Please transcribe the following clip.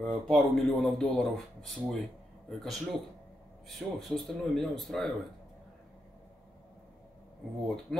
Пару миллионов долларов в свой кошелек. Все остальное меня устраивает. Вот.